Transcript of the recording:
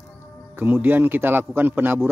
Kemudian kita lakukan penaburan.